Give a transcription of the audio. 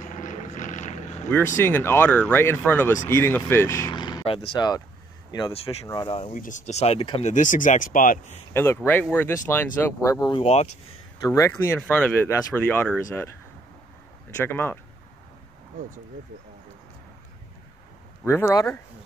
We are seeing an otter right in front of us eating a fish. Try this out, you know, this fishing rod out, and we just decided to come to this exact spot. And look, right where this lines up, right where we walked, directly in front of it, that's where the otter is at. And check him out. Oh, it's a river otter. River otter?